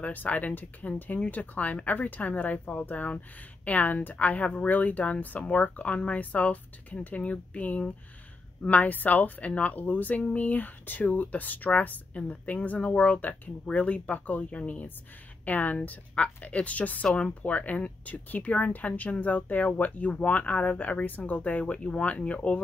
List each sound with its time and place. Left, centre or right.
0.0 s speech: left